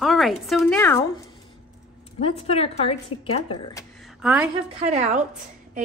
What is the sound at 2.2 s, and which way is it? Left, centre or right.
Speech, left.